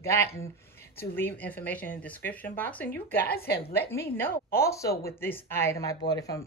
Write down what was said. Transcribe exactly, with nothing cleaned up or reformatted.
Gotten to leave information in the description box, and you guys have let me know. Also with this item, I bought it from